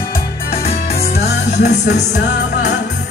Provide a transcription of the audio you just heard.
Znaš da sam sama.